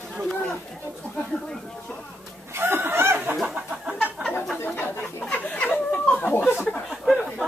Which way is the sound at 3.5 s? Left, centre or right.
Centre.